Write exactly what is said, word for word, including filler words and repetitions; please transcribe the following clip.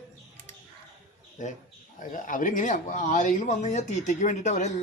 ഏ, അവരിങ്ങനെയാ, ആരെങ്കിലും വന്നു കഴിഞ്ഞാൽ തീറ്റയ്ക്ക് വേണ്ടിയിട്ട് അവരെല്ലാം.